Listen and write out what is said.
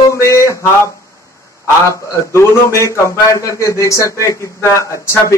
में आप दोनों में कंपेयर करके देख सकते हैं कितना अच्छा।